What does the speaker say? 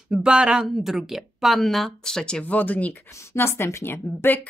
Baran, drugie panna, trzecie wodnik, następnie byk.